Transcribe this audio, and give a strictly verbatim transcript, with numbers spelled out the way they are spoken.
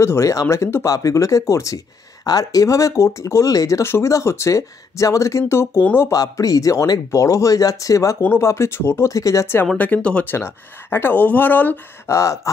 ধরে আমরা কিন্তু পাপড়িগুলোকে করছি। আর এভাবে করলে যেটা সুবিধা হচ্ছে যে আমাদের কিন্তু কোনো পাপড়ি যে অনেক বড় হয়ে যাচ্ছে বা কোনো পাপড়ি ছোট থেকে যাচ্ছে এমনটা কিন্তু হচ্ছে না। একটা ওভারঅল।